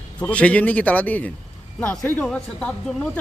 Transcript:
ছোট সেই জন্যই কি তালা দিয়েছেন? না, সেই জন্য তার জন্য হচ্ছে।